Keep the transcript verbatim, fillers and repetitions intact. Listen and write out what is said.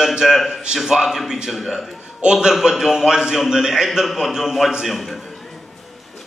चर्चा है, शिफा के पीछे लगा दी। उधर ਭੱਜੋ, ਮੌਜਜ਼ੇ ਹੁੰਦੇ ਨੇ, ਇੱਧਰ ਭੱਜੋ, ਮੌਜਜ਼ੇ ਹੁੰਦੇ ਨੇ।